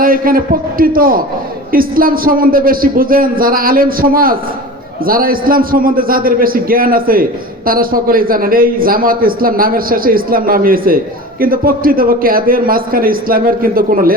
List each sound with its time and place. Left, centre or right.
0.0 s a man's voice: right